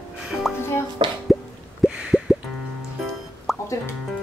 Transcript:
드세요. 엎드려.